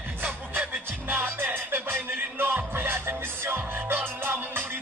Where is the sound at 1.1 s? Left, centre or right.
Right.